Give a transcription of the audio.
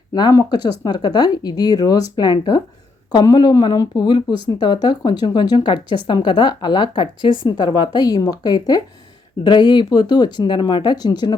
నా మొక్క చూస్తున్నారు కదా, ఇది రోజ్ ప్లాంట్. కొమ్మలు మనం పువ్వులు పూసిన తర్వాత కొంచెం కొంచెం కట్ చేస్తాం కదా, అలా కట్ చేసిన తర్వాత ఈ మొక్క అయితే డ్రై అయిపోతూ వచ్చిందనమాట. చిన్న చిన్న.